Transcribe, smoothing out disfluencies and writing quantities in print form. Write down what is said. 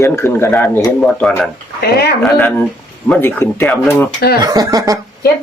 ยนขึ้นกระดานนี่เห็นบ่ตอนนั้น แต้ม อันนั้นมันสิขึ้นแต้มหนึ่ง เออ เจ็ด